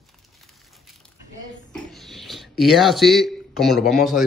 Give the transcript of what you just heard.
Y es así como lo vamos a